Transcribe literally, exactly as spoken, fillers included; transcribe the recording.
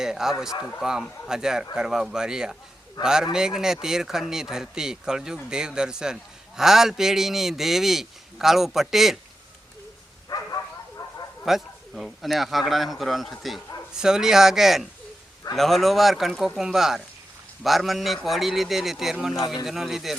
આ વસ્તુ કામ હાજર કરવા ઉભા રહ્યા. બાર મેઘ ને તેર ખંડની ધરતી, કળજુગ દેવ દર્શન, હાલ પેઢીની દેવી કાળો પટેલ. બસ. અને આ હાગડાને શું કરવાનું છે તે? સવલી હાગેન લહોલોવાર કણકો કુંભાર, બારમણની કોડી લીધેલી, તેરમણનો વીંધનો લીધેલો.